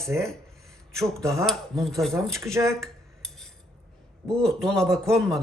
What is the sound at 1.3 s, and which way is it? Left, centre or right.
A man's voice, centre.